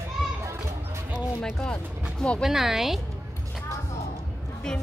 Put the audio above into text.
โอ้ my god หมวกไปไหน บิน